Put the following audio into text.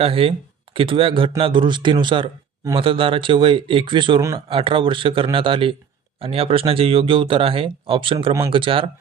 आहे, कितव्या घटना दुरुस्तीनुसार मतदाराचे वय 21वरून 18 वर्ष करण्यात आले? आणि या प्रश्नाचे योग्य उत्तर आहे ऑप्शन क्रमांक 4.